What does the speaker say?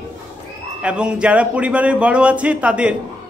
এবং যারা পরিবারের বড় আছে তাদের।